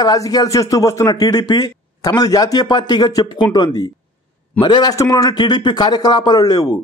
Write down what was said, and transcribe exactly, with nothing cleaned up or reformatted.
రాజకీయాలు చేస్తూ వస్తున్న టీడీపీ తమది జాతీయ పార్టీగా చెప్పుకుంటోంది. మరే రాష్ట్రంలోనూ టీడీపీ కార్యకలాపాలు లేవు.